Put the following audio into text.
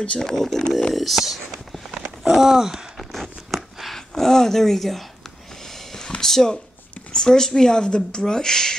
To open this. There we go. So, first we have the brush.